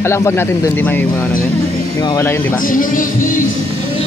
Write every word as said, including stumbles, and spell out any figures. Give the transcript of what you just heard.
Alam bag natin doon, di may ano din. Di mawala yun, di ba?